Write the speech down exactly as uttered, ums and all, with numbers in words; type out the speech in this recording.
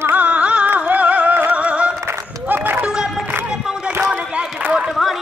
ہو۔ اوہ پٹو ایف پی تے پاؤندے جو ناجائز فوٹوآں۔